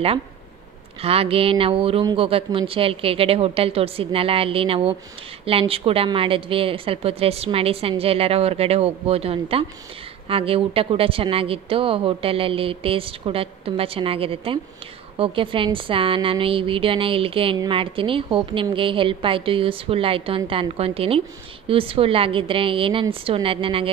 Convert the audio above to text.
ಹಾಗೆ ನಾವು ರೂಮ್ಗೆ ಹೋಗೋಕ್ಕೆ ಮುಂಚೆ ಅಲ್ಲಿ ಕೆಳಗಡೆ ಹೋಟೆಲ್ ತೋರಿಸಿದ್ನಲ್ಲ, ಅಲ್ಲಿ ನಾವು ಲಂಚ್ ಕೂಡ ಮಾಡಿದ್ವಿ. ಸ್ವಲ್ಪ ಹೊತ್ತು ರೆಸ್ಟ್ ಮಾಡಿ ಸಂಜೆ ಎಲ್ಲಾರ ಹೊರಗಡೆ ಹೋಗ್ಬೋದು ಅಂತ. ಹಾಗೆ ಊಟ ಕೂಡ ಚೆನ್ನಾಗಿತ್ತು, ಹೋಟೆಲಲ್ಲಿ ಟೇಸ್ಟ್ ಕೂಡ ತುಂಬ ಚೆನ್ನಾಗಿರುತ್ತೆ. ಓಕೆ ಫ್ರೆಂಡ್ಸ್, ನಾನು ಈ ವಿಡಿಯೋನ ಇಲ್ಲಿಗೆ ಎಂಡ್ ಮಾಡ್ತೀನಿ. ಹೋಪ್ ನಿಮಗೆ ಹೆಲ್ಪ್ ಆಯಿತು, ಯೂಸ್ಫುಲ್ ಆಯಿತು ಅಂತ ಅಂದ್ಕೊತೀನಿ. ಯೂಸ್ಫುಲ್ ಆಗಿದ್ದರೆ ಏನನ್ನಿಸ್ತು ಅನ್ನೋದನ್ನ ನನಗೆ.